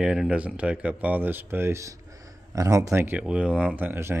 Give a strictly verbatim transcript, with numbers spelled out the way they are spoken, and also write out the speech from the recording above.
Doesn't take up all this space. I don't think it will. I don't think there's any.